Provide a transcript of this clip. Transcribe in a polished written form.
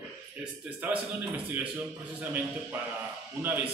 Estaba haciendo una investigación precisamente para una visita.